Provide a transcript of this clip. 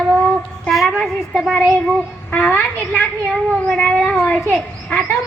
શાળામાં શિસ્તમાં રહેવું, આવા કેટલાક નિયમો બનાવેલા હોય છે. આ તો.